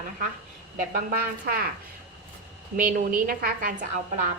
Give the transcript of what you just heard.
นะคะ แบบบางๆค่ะ เมนูนี้นะคะ การจะเอาปลา